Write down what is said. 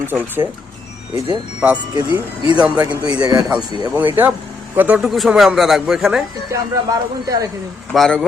চলছে। এই যে 5 কেজি বীজ আমরা কিন্তু এই জায়গায় ঢালছি, এবং এটা কতটুকু সময় আমরা রাখবো এখানে? এটা আমরা 12 ঘন্টা রেখে দেবো। 12।